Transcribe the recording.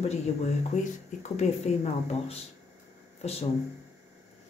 You work with. It could be a female boss for some.